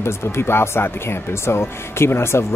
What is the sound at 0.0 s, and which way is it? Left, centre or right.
Speech, left.